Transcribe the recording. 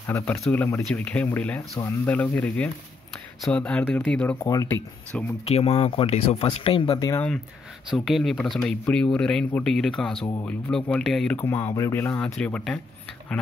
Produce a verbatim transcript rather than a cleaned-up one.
அதை பர்சுக்குள்ளே மடித்து வைக்கவே முடியல. ஸோ அந்த அளவுக்கு இருக்குது. ஸோ அது அடுத்துக்கடுத்து இதோட குவாலிட்டி. ஸோ முக்கியமாக quality. So first time பார்த்தீங்கன்னா ஸோ கேள்விப்பட சொல்ல இப்படி ஒரு ரெயின் கோட்டு இருக்கா, ஸோ இவ்வளோ குவாலிட்டியாக இருக்குமா அப்படி இப்படியெல்லாம் ஆச்சரியப்பட்டேன். ஆனால்.